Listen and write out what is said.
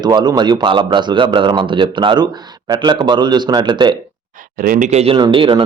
వాళ్ళు మరియు పాలబ్రాసులుగా బ్రదర్ మనతో చెప్తున్నారు. పెట్టల యొక్క బరువులు చూసుకున్నట్లయితే 2 కేజీల నుండి 2.